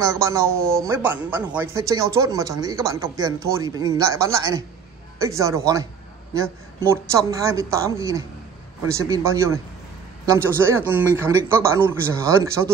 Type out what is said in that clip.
Là các bạn nào mấy bạn bạn hỏi thấy tranh nhau chốt mà chẳng thấy các bạn cọc tiền thôi thì mình lại bán lại này. XR đỏ này nhá, 128 GB này. Còn xem pin bao nhiêu này? 5,5 triệu là mình khẳng định các bạn luôn rẻ hơn 64.